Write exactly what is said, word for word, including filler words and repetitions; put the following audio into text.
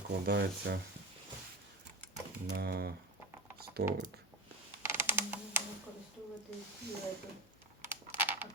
Складається на столик. Можна використовувати і.